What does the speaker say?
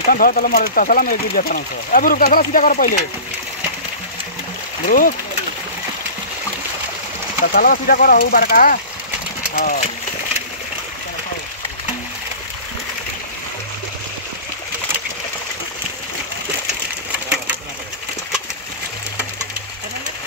भर तले मर तसला में गिर जाता ना। अब रुक, तसला सीधा कर पहले। रुक, तसला सीधा कर हो बड़का। हां।